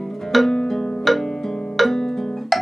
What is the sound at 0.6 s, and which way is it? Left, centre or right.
Zither, centre.